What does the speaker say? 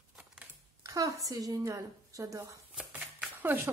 Ah, c'est génial, j'adore.